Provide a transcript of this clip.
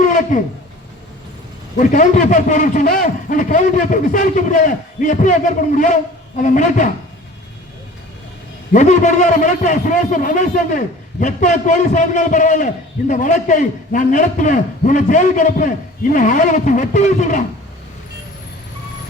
வழக்கு. ஒரு counter FIR போடணும்னு சொன்னா அந்த கவுண்டர் எஃப்ஐஆர் விசாரிக்க முடியாது. நீ எப்படி எஃப்ஐஆர் பண்ண முடியும்? அவன் மிரட்டான். எதிர் மனுதார மிரட்டான். சுரேஷ் ரமேஷ் வந்து எத்தனை கோடி செலவுனாலும் பரவாயில்ல, இந்த வழக்கை நான் நடத்துவேன், உன்னை ஜெயிலுக்கு அனுப்புவேன், இல்ல ஆளை வச்சு வெட்டுவேன்னு சொல்றான்.